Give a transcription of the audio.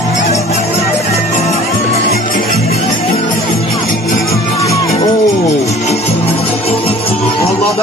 Oo. Vallahi.